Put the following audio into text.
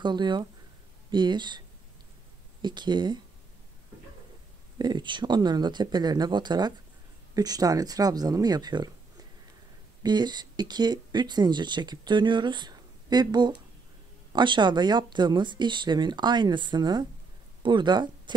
Kalıyor. 1, 2 ve 3. Onların da tepelerine batarak 3 tane trabzanımı yapıyorum. 1, 2, 3 zincir çekip dönüyoruz ve bu aşağıda yaptığımız işlemin aynısını burada.